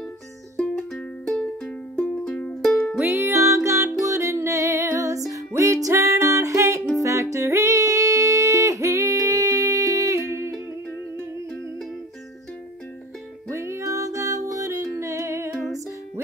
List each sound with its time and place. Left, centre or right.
0.6 s music: centre
2.0 s music: left
3.0 s music: right
13.5 s music: right